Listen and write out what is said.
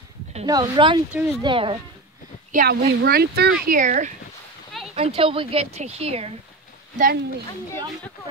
No, run through there. Yeah, we run through here until we get to here. Then we jump.